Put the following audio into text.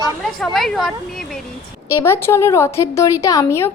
আমরা সবাই রথ নিয়ে বেরিয়েছি। এবার চলো রথের দড়িটা আমিও।